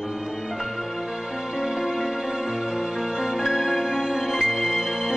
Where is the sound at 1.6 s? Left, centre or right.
Centre.